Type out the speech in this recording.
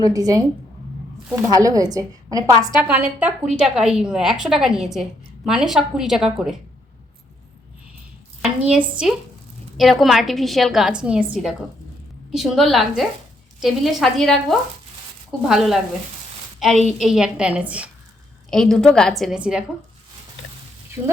Design খুব ভালো হয়েছে। মানে 5টা কানেরটা 20 টাকা, এই 100 টাকা নিয়েছে, মানে সব 20 টাকা করে। আর নিয়ে এসছি এরকম আর্টিফিশিয়াল গাছ নিয়ে এসছি, দেখো কি সুন্দর লাগছে, টেবিলে সাজিয়ে রাখবো, খুব ভালো লাগবে। আর এই একটা এনেছি, এই দুটো গাছ এনেছি, দেখো সুন্দর।